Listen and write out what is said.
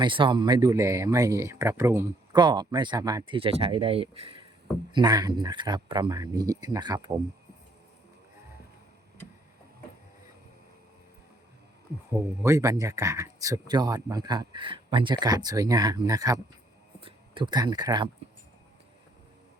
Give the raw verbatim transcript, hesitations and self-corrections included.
ไม่ซ่อมไม่ดูแลไม่ปรับปรุงก็ไม่สามารถที่จะใช้ได้ นานนะครับ ประมาณนี้นะครับผม โอ้โหบรรยากาศสุดยอดบางครับ บรรยากาศสวยงามนะครับ ทุกท่านครับ